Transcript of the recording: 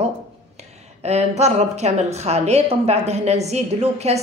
نضرب كامل الخليط، ومن بعد هنا نزيد له كاس.